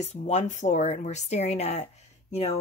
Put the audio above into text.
Just one floor, and we're staring at, you know,